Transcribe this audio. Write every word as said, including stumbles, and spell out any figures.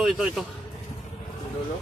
Ito, ito.